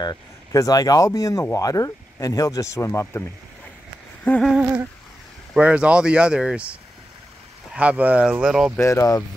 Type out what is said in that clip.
Because like I'll be in the water and he'll just swim up to me. Whereas all the others have a little bit of